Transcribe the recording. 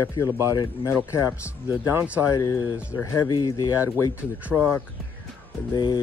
I feel about it, metal caps. The downside is they're heavy, they add weight to the truck, they